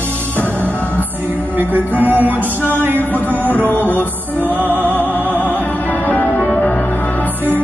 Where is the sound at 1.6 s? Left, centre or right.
Right.